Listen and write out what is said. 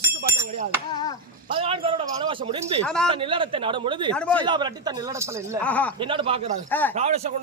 பார்த்தவங்க கிடையாது. 14 பேரோட வனவாசம் முடிந்து தன் இல்லறத்தை நாடும் பொழுது சீதா பிராட்டி தன் இல்லறத்துல இல்ல. என்னன்னு பாக்குறாங்க. ராவண.